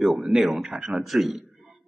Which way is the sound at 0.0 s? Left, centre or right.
Centre.